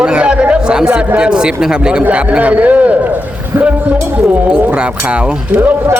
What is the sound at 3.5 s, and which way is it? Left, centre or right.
Speech, right.